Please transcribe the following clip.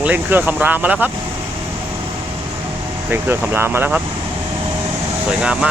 เร่งเครื่องคำรามมาแล้วครับ เร่งเครื่องคำรามมาแล้วครับ สวยงามมาก